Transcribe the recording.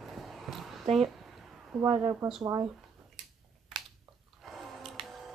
Dang it. Why did I press Y?